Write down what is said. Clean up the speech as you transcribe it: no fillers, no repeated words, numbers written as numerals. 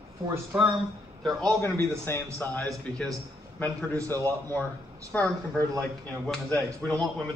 For sperm, they're all going to be the same size because men produce a lot more sperm compared to, like, women's eggs. We don't want women